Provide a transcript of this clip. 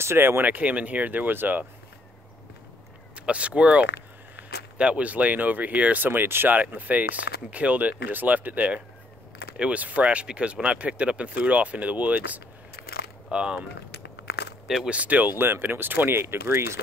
Yesterday when I came in here, there was a squirrel that was laying over here. Somebody had shot it in the face and killed it and just left it there. It was fresh because when I picked it up and threw it off into the woods, it was still limp, and it was 28 degrees.